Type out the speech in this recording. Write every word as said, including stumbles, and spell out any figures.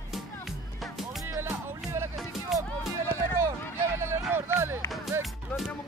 Oblígala, oblígala que se equivoque, oblígala al error, llévala al error, dale. Perfecto. No tenemos.